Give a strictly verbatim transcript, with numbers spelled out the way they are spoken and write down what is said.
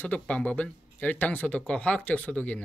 소독 방법은 열탕 소독과 화학적 소독이 있는데.